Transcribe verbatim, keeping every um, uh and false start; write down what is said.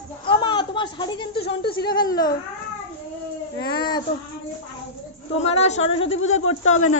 ও মা, তোমার শাড়ি কিন্তু সন্টু ছিঁড়ে ফেললো। হ্যাঁ, তো তোমার আর সরস্বতী পুজো পড়তে হবে না।